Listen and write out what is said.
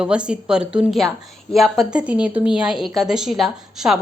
व्यवस्थित परतून घ्या. या पद्धतीने तुम्ही ह्या एकादशीला.